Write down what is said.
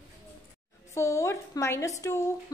4 minus 2.